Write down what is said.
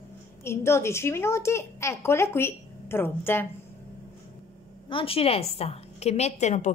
In 12 minuti eccole qui pronte. Non ci resta che mettere un po'